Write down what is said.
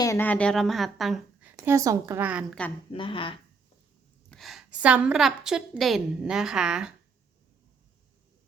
นะคะเดี๋ยวเรามาหาตังค์เที่ยวสงกรานต์กันนะคะ สำหรับชุดเด่นนะคะ